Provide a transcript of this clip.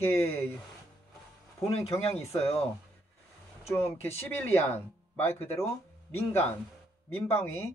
이렇게 보는 경향이 있어요. 좀 이렇게 시빌리안, 말 그대로 민간, 민방위.